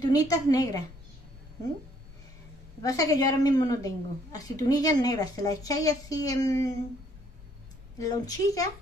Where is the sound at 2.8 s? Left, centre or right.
Centre.